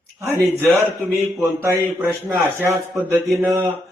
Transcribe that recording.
आणि जर तुम्ही कोणताही प्रश्न अशाच पद्धतीनं.